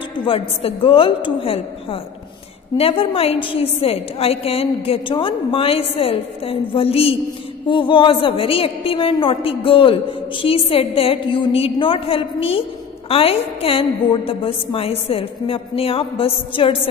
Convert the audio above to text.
Towards the girl to help her. "Never mind," she said, "I can get on myself." And Valli, who was a very active and naughty girl, she said that you need not help me. I can board the bus myself. मैं अपने आप बस चढ़।